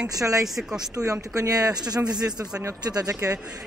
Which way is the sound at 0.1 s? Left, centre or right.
Right.